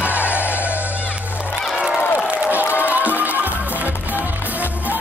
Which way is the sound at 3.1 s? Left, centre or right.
Right.